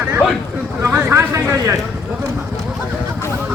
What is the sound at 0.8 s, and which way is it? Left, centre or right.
Chatter, right.